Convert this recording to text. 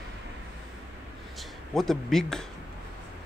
What a big